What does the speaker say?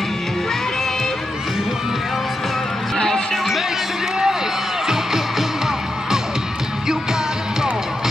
Ready? Now make some noise! You got it all.